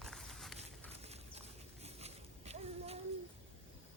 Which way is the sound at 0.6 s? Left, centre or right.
Centre.